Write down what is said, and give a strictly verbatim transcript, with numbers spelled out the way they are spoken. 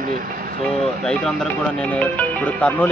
So రైతులందరికీ కూడా నేను ఇప్పుడు కర్నూలు.